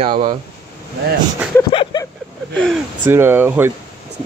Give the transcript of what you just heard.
牙吗？没有。吃了会。